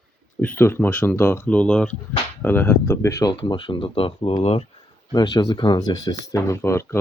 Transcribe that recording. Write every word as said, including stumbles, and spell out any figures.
üç dörd maşın daxil olar, hələ hətta beş altı maşın da daxil olar. Mərkəzi kanalizasiya sistemi var.